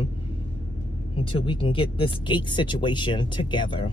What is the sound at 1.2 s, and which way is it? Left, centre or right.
Speech, centre.